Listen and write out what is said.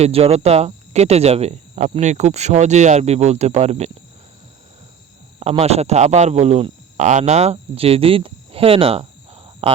জড়তা কেটে যাবে, আপনি খুব সহজেই আরবি বলতে পারবেন। আমার সাথে আবার বলুন, আনা জেদিদ হেনা।